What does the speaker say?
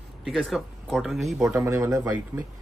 ठीक है, इसका कॉटन का ही बॉटम आने वाला है व्हाइट में।